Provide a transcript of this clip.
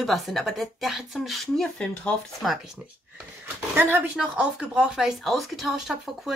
Sind, aber der hat so einen Schmierfilm drauf, das mag ich nicht. Dann habe ich noch aufgebraucht, weil ich es ausgetauscht habe vor kurzem.